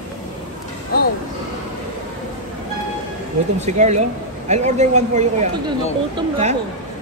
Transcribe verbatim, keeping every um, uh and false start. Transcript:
Oh. Gutom si Carlo. I'll order one for you, kuya. Ako din, nagutom na Ha? Ako.